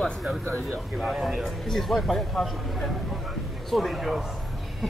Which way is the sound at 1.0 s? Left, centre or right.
Centre.